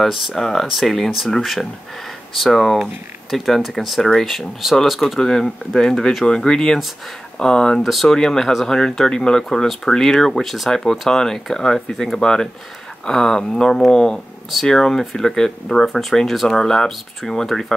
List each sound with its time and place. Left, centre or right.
0.4 s speech: centre
5.2 s speech: centre
7.8 s speech: centre
8.1 s speech: centre